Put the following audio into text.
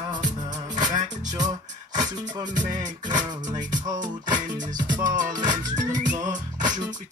The fact that you're Superman girl ain't holding this falling to the floor. Truth be